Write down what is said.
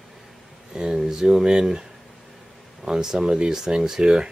And zoom in on some of these things here.